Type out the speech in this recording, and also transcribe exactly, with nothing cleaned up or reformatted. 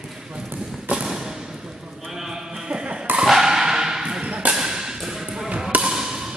Why not?